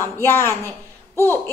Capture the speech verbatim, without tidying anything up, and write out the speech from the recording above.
Yəni bu.